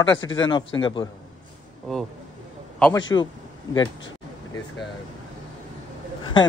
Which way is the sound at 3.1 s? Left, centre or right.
Centre.